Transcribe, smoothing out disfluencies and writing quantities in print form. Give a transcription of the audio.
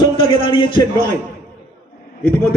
সংখ্যাকে দাঁড়িয়েছে 9। ইতিমধ্যে।